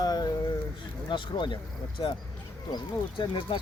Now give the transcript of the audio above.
На скронях. Оце теж. Ну, це не значить.